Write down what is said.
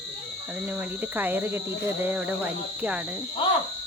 അതിന് വേണ്ടിയിട്ട് കയറ് കെട്ടിയിട്ട് അത് അവിടെ വലിക്കുകയാണ്.